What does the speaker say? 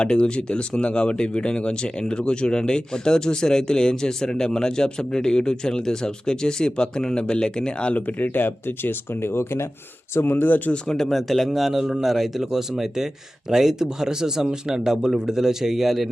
వాటి గురించి తెలుసుకుందాం. కాబట్టి వీడియోని కొంచెం ఎండ్ వరకు చూడండి. కొత్తగా చూసే రైతులు ఏం చేస్తారంటే మన jobs update YouTube channel అయితే సబ్స్క్రైబ్ చేసి పక్కన ఉన్న బెల్ ఐకాన్ని ఆల్ పెట్టి ట్యాప్ చేసుకోండి. ఓకేనా? సో ముందుగా చూసుకుంటే మన తెలంగాణలో ఉన్న రైతుల కోసం అయితే రైతు భరోసా సంబంధించిన డబ్బులు విడుదల చేయాలి.